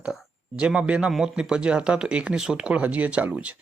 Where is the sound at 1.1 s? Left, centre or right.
Centre.